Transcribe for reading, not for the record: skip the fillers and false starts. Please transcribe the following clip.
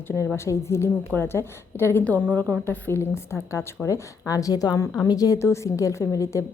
আরেকজনের বাসায় easily move করা যায়, এটার কিন্তু অন্যরকম একটা ফিলিংস কাজ করে। আর যেহেতু আমি যেহেতু সিঙ্গেল ফ্যামিলিতে।